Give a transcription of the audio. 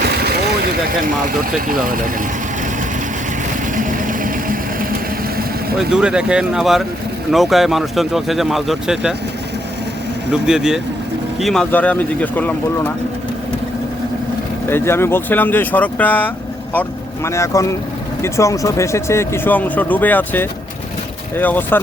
ওই যে দেখেন মাছ ধরছে কিভাবে, দেখেন ওই দূরে দেখেন আবার নৌকায় মানুষজন চলছে যে মাছ ধরছে, এটা ডুব দিয়ে দিয়ে কি মাছ ধরে আমি জিজ্ঞেস করলাম, বললো না। এই যে আমি বলছিলাম যে সড়কটা মানে এখন কিছু অংশ ভেসেছে, কিছু অংশ ডুবে আছে, এই অবস্থার।